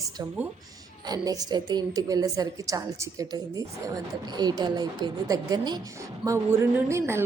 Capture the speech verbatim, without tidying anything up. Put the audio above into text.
ఇష్టము. And next అయితే ఇంటికి వెళ్ళేసరికి చాలా చీకటి అయింది. Seven thirty eight అలా అయిపోయింది. దగ్గరనే మా ఊరి నుండి నల్.